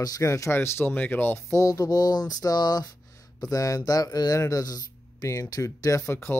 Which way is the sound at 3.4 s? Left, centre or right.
Left.